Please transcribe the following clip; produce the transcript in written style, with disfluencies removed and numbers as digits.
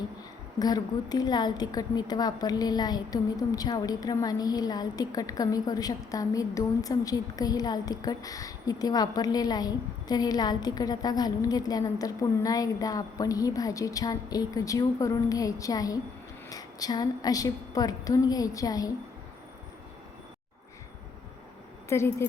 घरगुती लाल तिखट मी इथं वापरलेलं आहे. तुम्ही तुमच्या आवडीप्रमाणे हे लाल तिखट कमी करू शकता. मी 2 चमचे इतकं हे लाल तिखट इथे वापरलेलं आहे. तर हे लाल तिखट आता घालून घेतल्यानंतर पुन्हा एकदा आपण ही भाजी छान एकजीव करून घ्यायची आहे. छान अशी परतून घ्यायची आहे. तर इथे